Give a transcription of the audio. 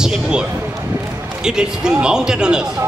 Word. It has been mounted on us.